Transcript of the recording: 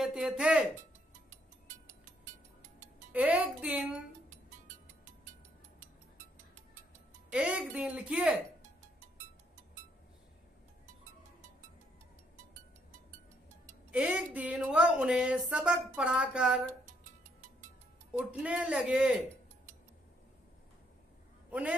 लेते थे। एक दिन लिखिए, एक दिन वह उन्हें सबक पढ़ाकर उठने लगे। उन्हें।